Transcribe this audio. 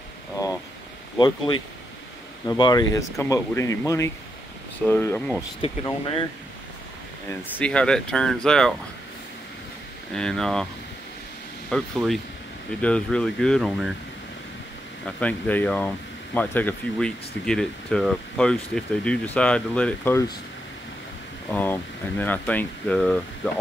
Locally, nobody has come up with any money, so I'm gonna stick it on there and see how that turns out. And hopefully it does really good on there. I think they might take a few weeks to get it to post if they do decide to let it post. And then I think the